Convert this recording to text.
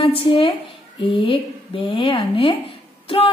છે? 1, 2 અને 3.